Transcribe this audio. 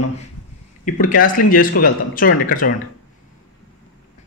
ఇప్పుడు క్యాస్లింగ్ చేసుకోగలుగుతాం. చూడండి ఇక్కడ చూడండి.